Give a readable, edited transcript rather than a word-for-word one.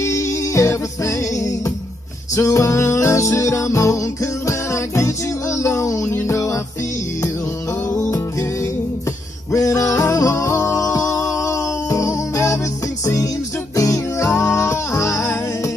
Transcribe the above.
Everything. So why on earth should I moan? 'Cause when I get you alone, you know I feel okay. When I'm home, everything seems to be right.